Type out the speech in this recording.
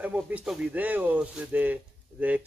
Hemos visto videos de